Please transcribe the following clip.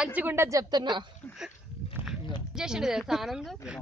మంచిగా ఉండదు చెప్తున్నా. చేసిండు తెలుసా ఆనంద్?